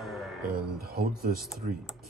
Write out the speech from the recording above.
And hold those three.